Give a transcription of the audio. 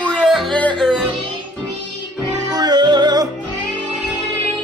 Yeah.